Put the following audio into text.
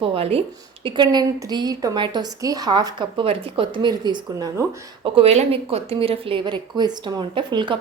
పోవాలి. ఇక్కడ నేను 3 టొమాటోస్కి హాఫ్ కప్పు వరకు కొత్తిమీర తీసుకున్నాను. ఒకవేళ మీకు కొత్తిమీర ఫ్లేవర్ ఎక్కువ ఇష్టం ఉంటే ఫుల్ కప్.